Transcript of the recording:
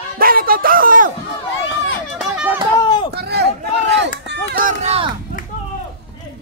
¡Dale con todo! ¡Con todo! ¡Corre! ¡Corre! ¡Corre!